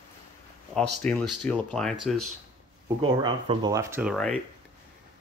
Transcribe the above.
All stainless steel appliances. We'll go around from the left to the right.